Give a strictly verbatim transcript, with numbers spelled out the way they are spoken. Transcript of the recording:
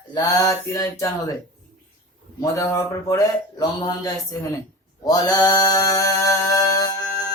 লা তিন আলিফ টান হবে। মদের হরফের পরে লম্বা হামজা এসছে এখানে। ওয়ালা।